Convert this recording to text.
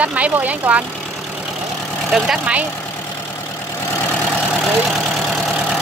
Tắt máy vội anh Toàn. Đừng tắt máy.